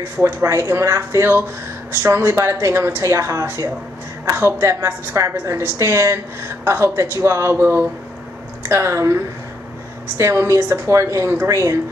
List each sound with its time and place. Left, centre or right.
0.2 s a woman's voice: right